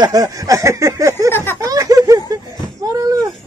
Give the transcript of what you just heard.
Parah lu.